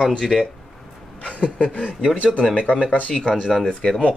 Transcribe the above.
感じで。よりちょっとね、メカメカしい感じなんですけれども、